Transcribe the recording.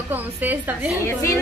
Con ustedes también. Sí,